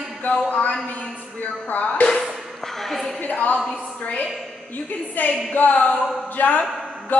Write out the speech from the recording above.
Go on means rear cross, because it could all be straight. You can say go, jump, go.